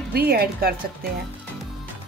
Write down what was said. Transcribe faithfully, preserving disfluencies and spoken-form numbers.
भी ऐड कर सकते हैं।